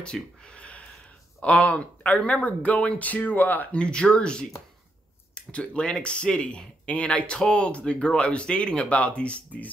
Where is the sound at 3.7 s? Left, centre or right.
Left.